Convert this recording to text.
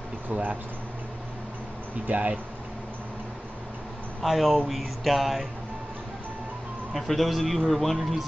He collapsed. He died. I always die. And for those of you who are wondering who's